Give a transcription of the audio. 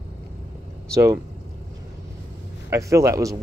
So I feel that was